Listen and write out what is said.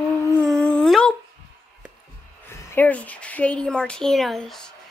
Nope. Here's JD Martinez.